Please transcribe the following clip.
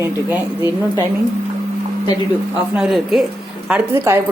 பண்ணிட்டு இருக்கேன். இது இன்னும் timing 32, half an hour இருக்குது. அடுத்தது காய.